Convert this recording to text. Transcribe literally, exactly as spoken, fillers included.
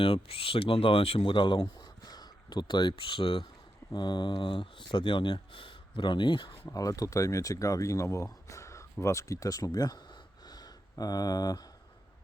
Przyglądałem się muralom tutaj przy e, stadionie Broni, ale tutaj mnie ciekawi, no bo ważki też lubię. E,